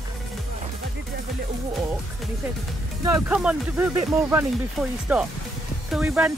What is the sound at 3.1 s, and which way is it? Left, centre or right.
Speech, centre.